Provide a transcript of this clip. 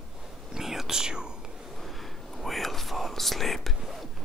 minutes you will fall asleep.